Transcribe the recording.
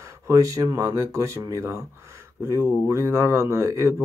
훨씬 많을 것입니다. 그리고 우리나라는 일본.